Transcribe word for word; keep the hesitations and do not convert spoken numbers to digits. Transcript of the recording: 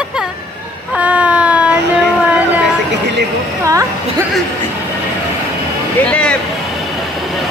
Ah, ano wala. Si Caleb. Ha? Caleb!